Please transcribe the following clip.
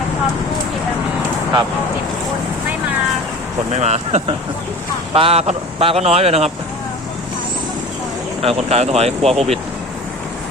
ความโควิดอะมี ครับ โควิดคนไม่มา คนไม่มา ปลาก็น้อยเลยนะครับ คนขายก็ถอยกลัวโควิด